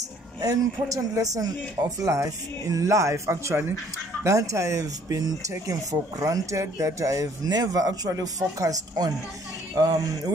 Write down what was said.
An important lesson of life, in life actually, that I have been taking for granted, that I have never actually focused on.